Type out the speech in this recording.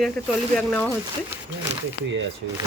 একটা trolley bag নেওয়া হচ্ছে। একটু ইয়ে আছে।